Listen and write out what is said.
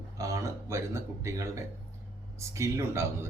ആണ് വരുന്ന കുട്ടികളുടെ സ്കില്ലുണ്ടാവുന്നത്.